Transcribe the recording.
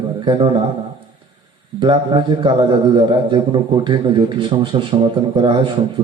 কেননা black magic কালা জাদু দ্বারা যে কোনো কঠিন ও জটিল সমস্যার সমাধান করা হয় সম্পূর্ণ।